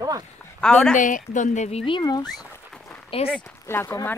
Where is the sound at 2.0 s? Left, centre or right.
Left.